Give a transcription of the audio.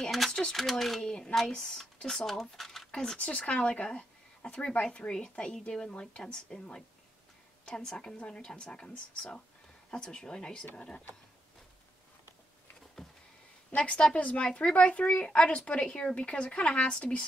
And it's just really nice to solve because it's just kind of like a 3x3 that you do in like 10 seconds, under 10 seconds. So that's what's really nice about it. Next up is my 3x3. I just put it here because it kind of has to be